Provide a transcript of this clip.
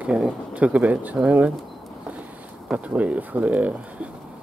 Okay, took a bit of time then. Had to wait for the